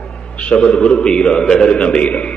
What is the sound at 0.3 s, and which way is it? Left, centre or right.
A man's voice, left.